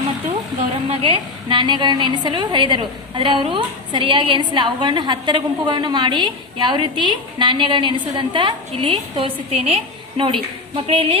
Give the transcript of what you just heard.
ಮತ್ತು ಗೌರಮ್ಮಗೆ ನಾಣ್ಯಗಳನ್ನು ಎಣಿಸಲು ಹೇಳಿದರು. ಆದರೆ ಅವರು ಸರಿಯಾಗಿ ಎಣಿಸಲ್ಲ. ಅವುಗಳನ್ನು 10ರ ಗುಂಪುಗಳನ್ನು ಮಾಡಿ ಯಾವ ರೀತಿ ನಾಣ್ಯಗಳನ್ನು ಎಣಿಸುವುದಂತ ಇಲ್ಲಿ ತೋರಿಸುತ್ತೇನೆ ನೋಡಿ ಮಕ್ಕಳೇ. ಇಲ್ಲಿ.